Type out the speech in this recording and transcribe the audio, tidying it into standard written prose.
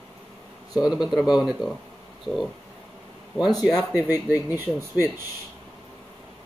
So, ano bang trabaho nito? So, once you activate the ignition switch,